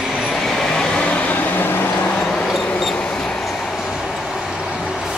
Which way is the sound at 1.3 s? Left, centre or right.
Left.